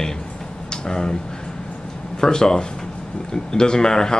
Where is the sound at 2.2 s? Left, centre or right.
Centre.